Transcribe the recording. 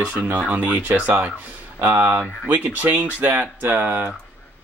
On the HSI. We could change that.